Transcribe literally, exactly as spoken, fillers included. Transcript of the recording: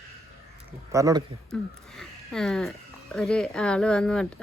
പറഞ്ഞു കൊടുക്ക്. ഒരു ആള് വന്ന്.